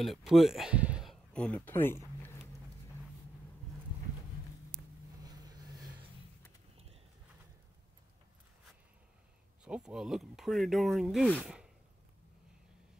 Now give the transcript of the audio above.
It put on the paint. So far, looking pretty darn good.